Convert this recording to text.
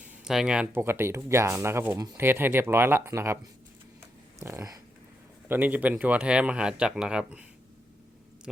ใช้งานปกติทุกอย่างนะครับผม test ให้เรียบร้อยละนะครับ ตัวนี้จะเป็นชัวแท้มหาจักรนะครับ